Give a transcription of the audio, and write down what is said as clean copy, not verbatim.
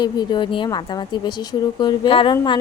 এই ভিডিও নিয়ে মাতামাতি বেশি শুরু করবে, কারণ।